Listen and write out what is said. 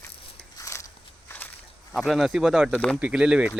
आपला नसीब होता वाटतं, दोन पिकलेले भेटले.